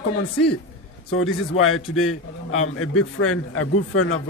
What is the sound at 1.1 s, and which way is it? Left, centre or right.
A man's voice, left.